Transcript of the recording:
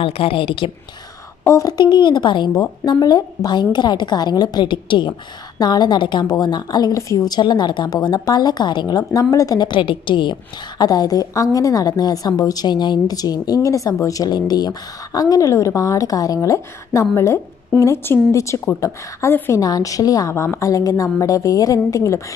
ആൾക്കാരായിരിക്കും. Over thinking എന്ന് പറയുമ്പോൾ നമ്മൾ ഭയങ്കരമായിട്ട് കാര്യങ്ങൾ പ്രെഡിക്റ്റ് ചെയ്യും. നാളെ നടക്കാൻ പോകുന്ന അല്ലെങ്കിൽ ഫ്യൂച്ചറിൽ നടക്കാൻ പോകുന്ന പല കാര്യങ്ങളും നമ്മൾ തന്നെ പ്രെഡിക്റ്റ് ചെയ്യും. അതായത് അങ്ങനെ നടന്ന് സംഭവിച്ചു കഴിഞ്ഞാൽ എന്ത് ചെയ്യും, ഇങ്ങനെ സംഭവിച്ചാൽ എന്ത് ചെയ്യും, അങ്ങനെയുള്ള ഒരുപാട് കാര്യങ്ങൾ നമ്മൾ ഇങ്ങനെ ചിന്തിച്ച് കൂട്ടും. അത് ഫിനാൻഷ്യലി ആവാം, അല്ലെങ്കിൽ നമ്മുടെ വേറെ എന്തെങ്കിലും.